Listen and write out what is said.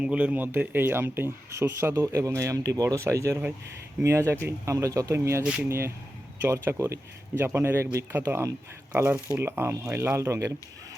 আমগুলির মধ্যে এই আমটি সুস্বাদু এবং এই আমটি বড় সাইজের হয়। মিয়াজাকি, আমরা যতই মিয়াজাকি নিয়ে চর্চা করি, জাপানের এক বিখ্যাত আম, কালারফুল আম হয়, লাল রঙের।